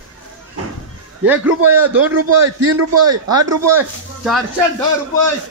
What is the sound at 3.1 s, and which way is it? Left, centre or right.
Speech, centre.